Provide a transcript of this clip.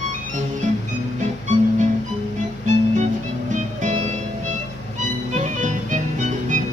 (no speech)